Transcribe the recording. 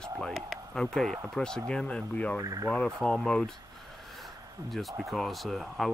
Display. Okay, I press again and we are in waterfall mode, just because I